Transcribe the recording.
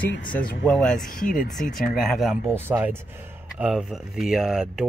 Seats as well as heated seats. You're going to have that on both sides of the door.